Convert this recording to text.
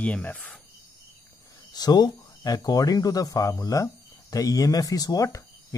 EMF. So according to the formula, the EMF is what?